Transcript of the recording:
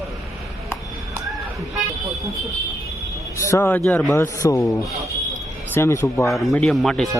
6200 semi super medium માટી.